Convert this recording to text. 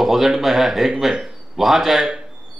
Holland में है, Hague में, वहां जाए।